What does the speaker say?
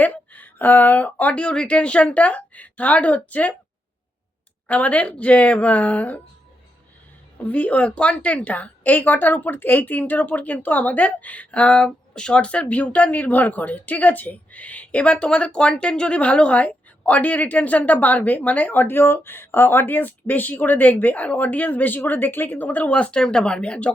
Audio রিটেনশনটা, third হচ্ছে আমাদের যে কন্টেন্টটা। এই কটার উপর, এই তিনটের উপর কিন্তু আমাদের শর্টসের ভিউটা নির্ভর করে, ঠিক আছে? এবার তোমাদের কন্টেন্ট যদি ভালো হয়, অডিও রিটেনশনটা বাড়বে, মানে অডিয়েন্স বেশি করে দেখবে, আর অডিয়েন্স বেশি করে দেখলে কিন্তু তোমাদের ওয়াচ টাইমটা বাড়বে। আর যখন